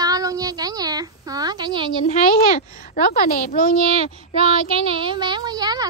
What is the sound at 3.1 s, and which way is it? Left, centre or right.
Speech, left.